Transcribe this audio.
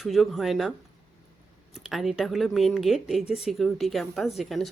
সুযোগ হয় না। আর এটা হলো মেন গেট, এই যে সিকিউরিটি ক্যাম্পাস, যেখানে।